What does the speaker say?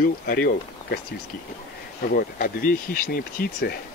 Был орел кастильский. Вот. А две хищные птицы.